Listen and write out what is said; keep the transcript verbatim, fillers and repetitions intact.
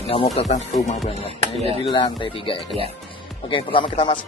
Nggak mau kelihatan rumah banget. Iya. Jadi lantai tiga ya kan? Iya. Oke, pertama kita masuk.